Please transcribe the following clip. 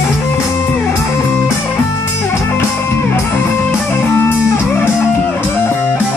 (no speech)